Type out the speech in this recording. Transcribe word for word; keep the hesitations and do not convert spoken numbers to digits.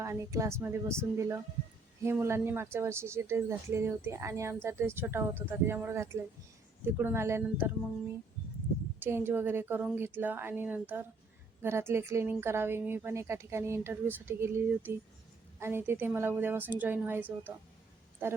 आणि क्लासमध्ये बसून दिलं. हे मुलांनी मागच्या वर्षीचे ड्रेस घातलेले होते आणि आमचा ड्रेस छोटा होत होता, त्याच्यामुळे घातले. तिकडून आल्यानंतर मग मी चेंज वगैरे करून घेतलं आणि नंतर घरातले क्लिनिंग करावे. मी पण एका ठिकाणी इंटरव्ह्यूसाठी गेलेली होती आणि तिथे मला उद्यापासून जॉईन व्हायचं होतं. तर.